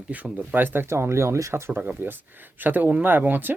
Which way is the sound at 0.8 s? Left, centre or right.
Right.